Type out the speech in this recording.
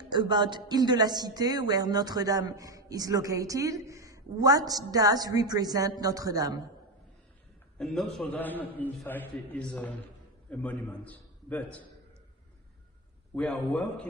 About Île de la Cité, where Notre Dame is located, what does represent Notre Dame? And Notre Dame, in fact, is a monument, but we are working.